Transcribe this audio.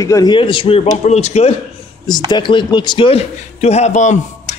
Good here. This rear bumper looks good. This deck lid looks good. Do have